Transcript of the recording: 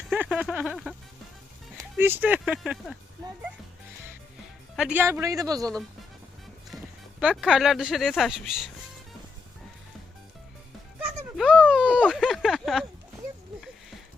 Düştü. Hadi gel burayı da bozalım. Bak karlar dışarıya taşmış. Woo!